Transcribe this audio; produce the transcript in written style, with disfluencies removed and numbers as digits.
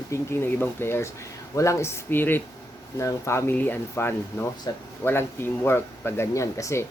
Thinking ng ibang players. Walang spirit ng family and fun, no? Walang teamwork pag ganyan kasi.